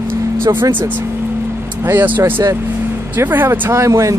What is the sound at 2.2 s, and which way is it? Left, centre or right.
Speech, right.